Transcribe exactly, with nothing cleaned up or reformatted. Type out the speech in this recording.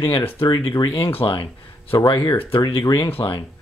At a thirty degree incline. So right here, thirty degree incline.